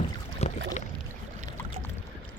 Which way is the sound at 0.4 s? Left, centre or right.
Left.